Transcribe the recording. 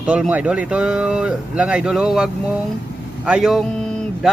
Tol mga idol, ito lang idol, oh, wag mong ayong.